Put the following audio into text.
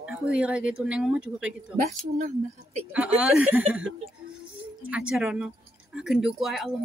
Aku ya kayak gitu, neng omah juga kayak gitu. Mbah Sunah, Mbah Hati. Heeh. Ajarono. Ah, gendukku ae Allah.